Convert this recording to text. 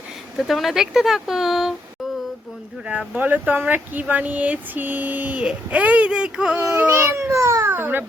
তো তোমরা দেখতে থাকো। তো বন্ধুরা, বলো তো আমরা কি বানিয়েছি? এই দেখো, তোমরা।